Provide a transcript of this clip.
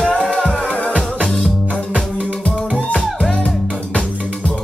I know you want it. I know you want.